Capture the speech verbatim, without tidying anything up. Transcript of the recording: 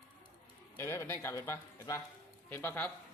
เห็นไหมมันเด้งกลับเห็นปะเห็นปะเห็นปะครับ